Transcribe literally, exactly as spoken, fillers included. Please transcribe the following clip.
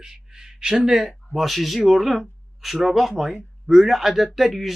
Şimdi başınızı yordum. Kusura bakmayın. Böyle adetler yüz.